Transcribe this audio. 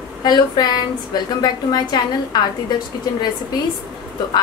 Hello friends, welcome back to my channel Aarti Daksh kitchen recipes. तो